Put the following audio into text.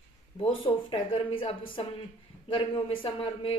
बहुत सॉफ्ट है। गर्मी अब गर्मियों में समर में।